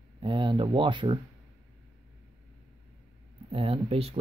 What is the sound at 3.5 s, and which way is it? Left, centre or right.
Speech, right.